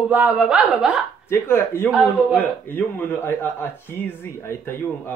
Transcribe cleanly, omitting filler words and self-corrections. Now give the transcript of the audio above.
Baba. Cyekora iyo umuntu akizi ahita yumva.